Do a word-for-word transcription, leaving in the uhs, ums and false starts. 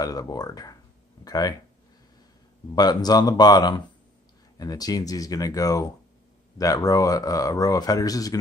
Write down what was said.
Of the board. Okay, buttons on the bottom, and the Teensy is gonna go that row, uh, a row of headers is gonna